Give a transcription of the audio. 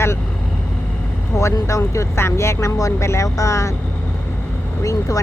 พ้นตรงจุดสามแยกน้ำวนไปแล้วก็ วิ่งทวน